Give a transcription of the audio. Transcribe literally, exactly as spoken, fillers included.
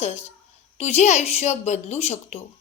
तुझे आयुष्य बदलू शकतो.